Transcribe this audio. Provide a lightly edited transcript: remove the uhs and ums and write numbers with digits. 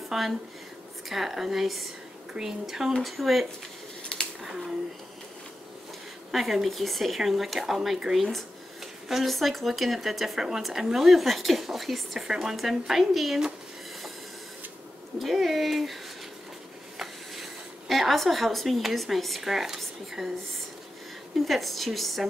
Fun. It's got a nice green tone to it. I'm not gonna make you sit here and look at all my greens, but I'm just like looking at the different ones. I'm really liking all these different ones I'm finding. Yay! And it also helps me use my scraps because I think that's too summery.